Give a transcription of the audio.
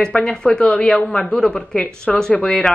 En España fue todavía aún más duro porque solo se podía ir a